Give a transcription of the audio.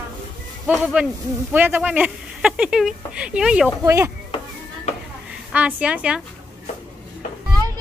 不不不，你不要在外面，因为有灰啊。啊，行行。